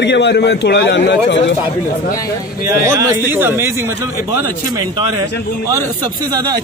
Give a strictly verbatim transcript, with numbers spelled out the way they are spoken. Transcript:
के बारे में थोड़ा जानना चाहूंगा। बहुत मस्ती अमेजिंग, मतलब बहुत अच्छे मेंटोर है और सबसे ज्यादा।